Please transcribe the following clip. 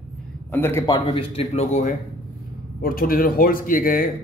अंदर के पार्ट में भी स्ट्रिप लोगो है और छोटे छोटे होल्स किए गए।